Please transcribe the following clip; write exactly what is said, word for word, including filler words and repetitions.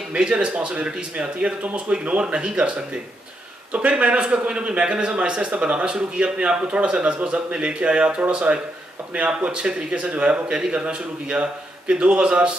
Major responsibilities में आती है, तो तुम उसको इग्नोर नहीं कर सकते। तो फिर मैंने उसका कोई ना कोई मैकेनिज्म आहिस्ता आहिस्ता बनाना शुरू किया, अपने आप को थोड़ा सा नज़्म ज़ब्त में लेके आया, थोड़ा सा अपने आप को अच्छे तरीके से जो है वो कैरी करना शुरू किया कि दो हज़ार।